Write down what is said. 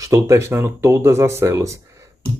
Estou testando todas as células.